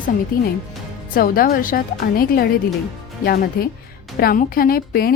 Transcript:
समितीने 14 वर्षात अनेक लढे दिले. यामध्ये प्रामुख्याने पेण.